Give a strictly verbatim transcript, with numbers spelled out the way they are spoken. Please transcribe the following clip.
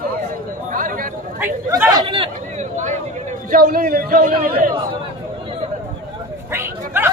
உள்ள.